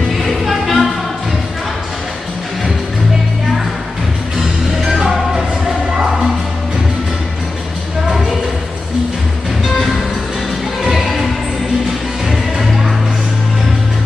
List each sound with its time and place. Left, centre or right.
0.5 s music: centre
4.8 s music: centre
10.8 s music: centre
12.3 s music: centre